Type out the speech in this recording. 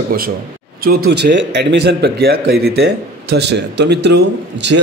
શકો છો. ચોથું છે, એડમિશન પ્રક્રિયા કઈ રીતે થશે? તો મિત્રો, જે